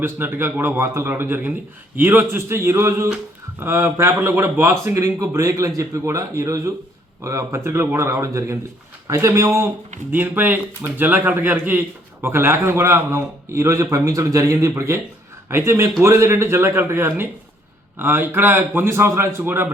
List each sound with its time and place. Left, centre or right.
0.0 s speech: right
10.1 s speech: right
15.4 s a man's voice: right